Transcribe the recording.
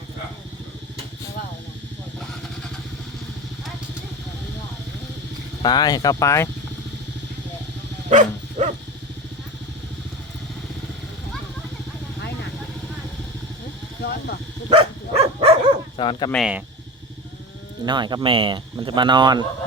ไป ให้เขาไป ไปน่ะ ช้อนบ่ ช้อนกับแม่ อีน้อยกับแม่ มันจะมานอน